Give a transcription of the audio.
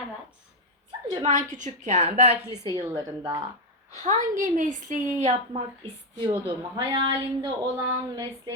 Evet. Sence ben küçükken, belki lise yıllarında hangi mesleği yapmak istiyordum? Hayalimde olan meslek.